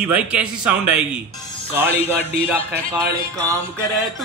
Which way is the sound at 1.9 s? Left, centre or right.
Right.